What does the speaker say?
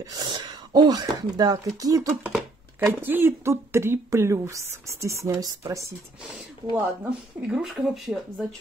Ох, да, какие тут 3 плюс, стесняюсь спросить. Ладно, игрушка вообще зачет.